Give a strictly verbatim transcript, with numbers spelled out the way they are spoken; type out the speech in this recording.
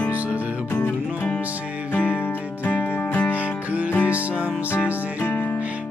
Uzadı burnum, sivrildi dilim, kırdıysam sizleri.